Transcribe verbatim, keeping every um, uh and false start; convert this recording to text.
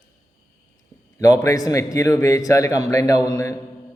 Low price material ഉപയോഗിച്ചാൽ complaint ആവുമെന്ന്.